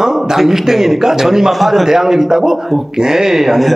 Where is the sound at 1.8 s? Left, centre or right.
Centre.